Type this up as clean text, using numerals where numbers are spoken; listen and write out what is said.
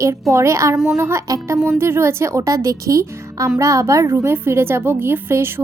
এরপরে আর মনে হয় একটা মন্দির রয়েছে, ওটা দেখেই আমরা আবার রুমে ফিরে যাব, গিয়ে ফ্রেশ।